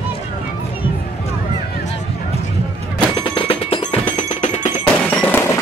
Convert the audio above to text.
(no speech)